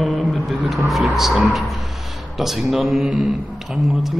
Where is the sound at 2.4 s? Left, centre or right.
Centre.